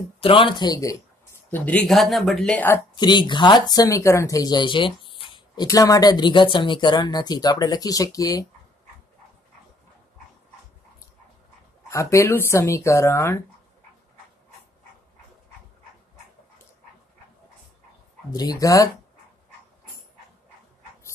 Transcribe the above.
ત્રણ થઈ ગઈ. તો દ્વિઘાતના બદલે આ ત્રિઘાત સમીકરણ થઈ જાય છે, એટલા માટે દ્વિઘાત સમીકરણ નથી. તો આપણે લખી શકીએ આપેલું સમીકરણ દ્વિઘાત.